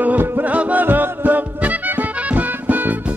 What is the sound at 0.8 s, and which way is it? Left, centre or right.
Music, right.